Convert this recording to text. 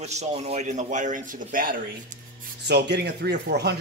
Switch solenoid and the wiring to the battery. So getting a 300 or 400.